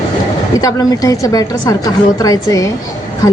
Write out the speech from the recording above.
इथं आपलं मिठाईचं बॅटर सारखं हलवत राहायचं आहे. खाली.